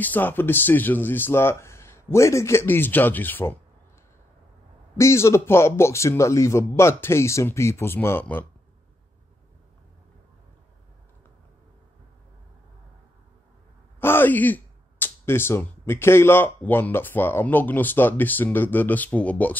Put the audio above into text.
These type of decisions, it's like, where they get these judges from? These are the part of boxing that leave a bad taste in people's mouth, man. How you... Listen, Mikaela won that fight. I'm not going to start dissing the sport of boxing.